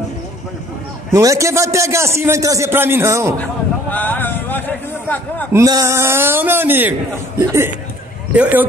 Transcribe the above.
Não é que vai pegar assim e vai trazer pra mim, não. Não, meu amigo. Eu